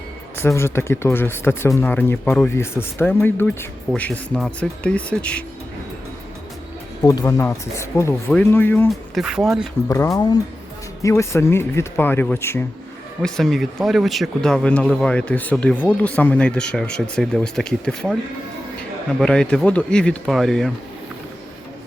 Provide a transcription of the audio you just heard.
Це вже такі теж стаціонарні парові системи йдуть по 16 тисяч, по 12,5 Тефаль, Браун. І ось самі відпарювачі. Ось самі відпарювачі, куди ви наливаєте сюди воду, саме найдешевший це йде ось такий Тефаль. Набираєте воду і відпарює.